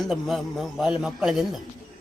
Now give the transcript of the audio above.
ಬಾಲ್ಯ ಮಕ್ಕಳದಿಂದ.